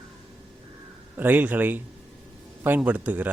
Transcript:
ரயில்களை பயன்படுத்துகிறார்.